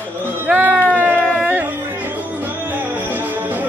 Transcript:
Yay!